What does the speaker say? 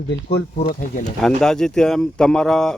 બિલકુલ પૂરો થઈ ગયેલો છે. અંદાજિત એમ તમારા.